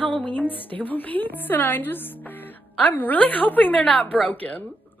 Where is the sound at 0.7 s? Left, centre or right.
Left.